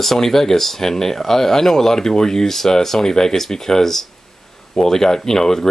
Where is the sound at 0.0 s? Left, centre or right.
Centre.